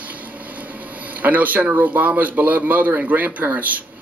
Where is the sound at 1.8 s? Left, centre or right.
Right.